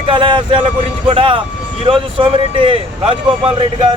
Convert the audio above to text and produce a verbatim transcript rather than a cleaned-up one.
కళాశాల గురించి కూడా ఈరోజు సోమిరెడ్డి రాజగోపాల్ రెడ్డి గారు.